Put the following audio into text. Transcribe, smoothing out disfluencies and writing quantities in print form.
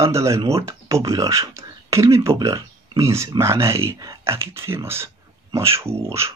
Underline word popular. كلمة popular means معناها إيه؟ أكيد famous، مشهور.